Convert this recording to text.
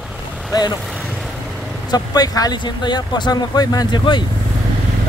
ल हेर्नु, सबै खाली छ नि त यहाँ पसलमा, खोइ मान्छे खोइ।